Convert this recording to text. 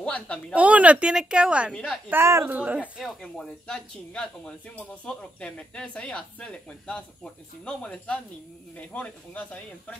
Aguanta, mira. Uno tiene que aguantarlos. Mira, y si vos sos de aquello que molestás, chingar, como decimos nosotros, te metes ahí a hacerle cuentazo, porque si no molestás, ni mejor te pongas ahí enfrente.